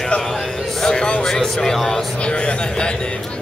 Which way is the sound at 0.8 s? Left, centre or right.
Centre.